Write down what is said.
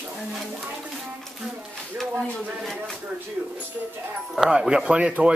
All right, we got plenty of toys.